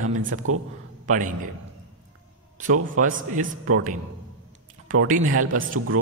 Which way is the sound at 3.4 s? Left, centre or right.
Right.